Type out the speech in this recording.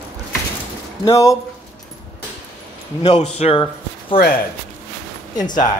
Nope. No, sir. Fred. Inside.